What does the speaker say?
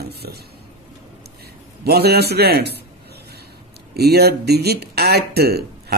Answer. Once again students, here digit at.